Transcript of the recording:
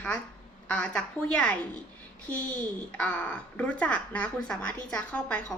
คะจากผู้ใหญ่ ที่ รู้จักนะคุณสามารถที่จะเข้าไปขอ